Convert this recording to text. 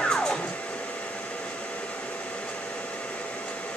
(no speech)